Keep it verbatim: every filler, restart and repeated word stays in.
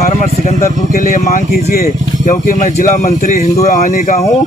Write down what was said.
Farmer Sikandarpur के लिए मांग कीजिए, क्योंकि मैं जिला मंत्री हिंदू वाहिनी का हूँ।